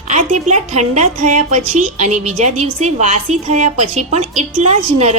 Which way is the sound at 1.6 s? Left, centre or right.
Right.